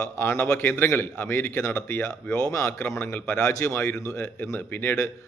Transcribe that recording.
ആണവ കേന്ദ്രങ്ങളിൽ അമേരിക്ക നടത്തിയ വ്യോമ ആക്രമണങ്ങൾ പരാജയമായിരുന്നു എന്ന് പിന്നീട്